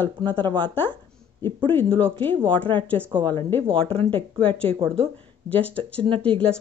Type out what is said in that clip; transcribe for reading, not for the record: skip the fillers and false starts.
కలుపుకున్న తర్వాత ఇప్పుడు ఇందులోకి వాటర్ యాడ్ చేసుకోవాలండి. వాటర్ అంటే ఎక్కువ యాడ్ చేయకూడదు, జస్ట్ చిన్న టీ గ్లాస్.